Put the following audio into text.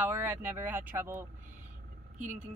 I've never had trouble heating things.